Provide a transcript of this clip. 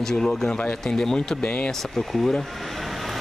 O Logan vai atender muito bem essa procura.